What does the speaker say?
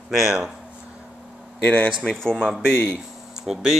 Now, it asked me for my B. Well, B